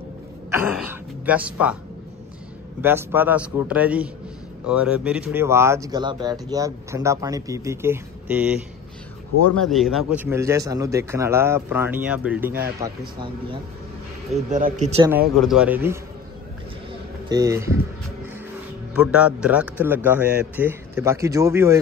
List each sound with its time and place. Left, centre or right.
0.5 s speech: centre
2.8 s a man's voice: centre
9.6 s a man's voice: centre
14.5 s speech: right
15.0 s a man's voice: centre
17.3 s a man's voice: centre
18.9 s a man's voice: centre